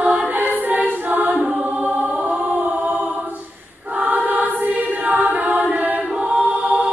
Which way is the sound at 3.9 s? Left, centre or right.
Right.